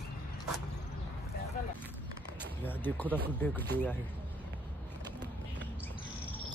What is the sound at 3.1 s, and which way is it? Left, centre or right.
Speech, centre.